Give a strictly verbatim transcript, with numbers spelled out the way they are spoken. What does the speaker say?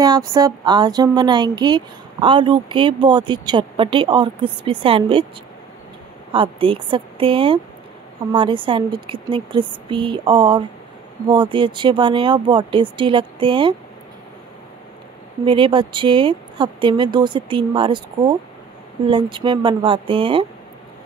आप सब। आज हम बनाएंगे आलू के बहुत ही चटपटे और क्रिस्पी सैंडविच। आप देख सकते हैं हमारे सैंडविच कितने क्रिस्पी और बहुत ही अच्छे बने और बहुत टेस्टी लगते हैं। मेरे बच्चे हफ्ते में दो से तीन बार इसको लंच में बनवाते हैं।